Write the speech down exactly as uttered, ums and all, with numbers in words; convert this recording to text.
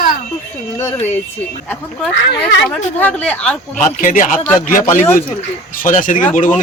খুব সুন্দর হয়েছে। এখন করার সময় টমেটো থাকলে আর কোনো ভাত খেয়ে দিয়ে হাতটা ধুয়ে পালিয়ে চলবে। সোজা সেদিকে বড়।